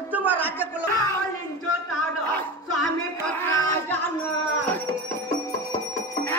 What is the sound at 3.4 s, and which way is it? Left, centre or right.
Music, centre.